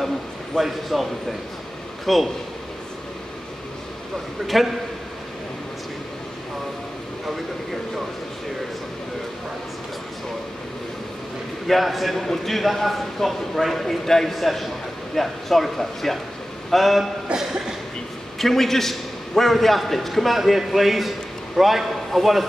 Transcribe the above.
Ways of solving things. Cool. Are we going to get a chance to share some of the practices that we saw? Yeah, I said we'll do that after the coffee break in Dave's session. Yeah, sorry, Clarence, yeah. Can we just, where are the athletes? Come out here, please. Right, I want to